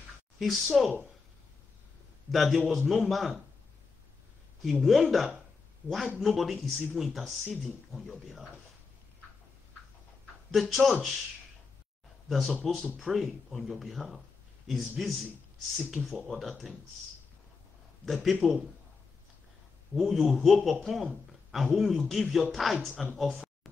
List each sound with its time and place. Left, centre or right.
0.4 s speech: centre
2.3 s speech: centre
4.6 s speech: centre
5.8 s speech: right
6.1 s speech: centre
10.5 s speech: centre
12.3 s speech: centre
18.0 s speech: centre
19.9 s speech: centre